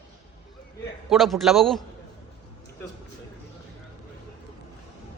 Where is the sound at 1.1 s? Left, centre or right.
Centre.